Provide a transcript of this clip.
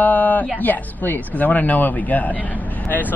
Yes. Yes, please, because I want to know what we got. Yeah. Hey, so